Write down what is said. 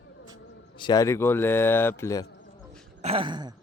શારીકો લેપ લેપ.